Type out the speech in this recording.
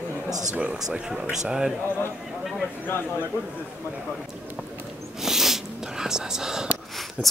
This is what it looks like from the other side. It's